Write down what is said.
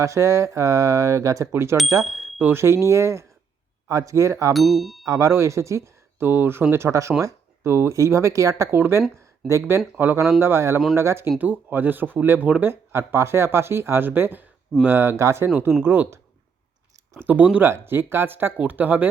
আসে গাছের পরিচর্যা। তো সেই নিয়ে আজকের আমি আবারও এসেছি তো সন্ধ্যে 6টার সময়। তো এইভাবে কেয়ারটা করবেন, দেখবেন অলকানন্দা বা অ্যালামন্ডা গাছ কিন্তু অজস্র ফুলে ভরবে, আর পাশাপাশি আসবে গাছে নতুন গ্রোথ। তো বন্ধুরা, যে কাজটা করতে হবে।